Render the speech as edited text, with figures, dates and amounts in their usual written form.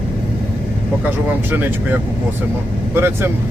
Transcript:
Покажу вам пшеничку, яку косимо. Перед цим.